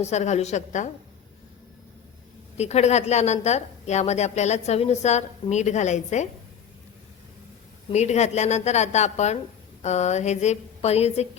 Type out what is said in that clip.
नुसार घालू शकता. तिखट घातल्यानंतर यामध्ये आपल्याला चवीनुसार मीठ घालायचं आहे. मीठ घातल्यानंतर आता आपण हे जे पनीरचे